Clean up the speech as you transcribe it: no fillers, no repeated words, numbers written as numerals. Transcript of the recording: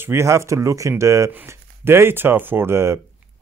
We have to look in the data for the